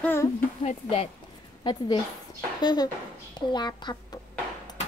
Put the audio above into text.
What's that? What's this? Pia papu.